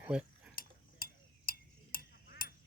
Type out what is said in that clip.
Quit.